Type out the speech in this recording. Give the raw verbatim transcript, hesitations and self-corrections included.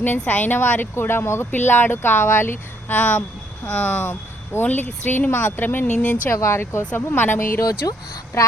Pregnancy అయిన వారికి కూడా మగపిల్లాడు కావాలి, ఓన్లీ స్త్రీని మాత్రమే నిందించే వారి కోసము మనం ఈరోజు.